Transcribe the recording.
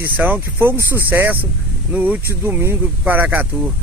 Edição que foi um sucesso no último domingo em Paracatu.